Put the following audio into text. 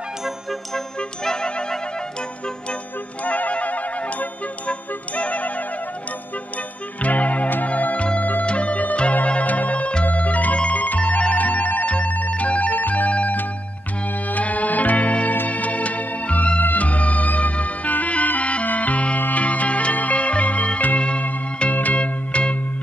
(no speech)